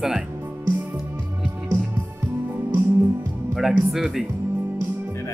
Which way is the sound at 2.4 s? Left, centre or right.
Right.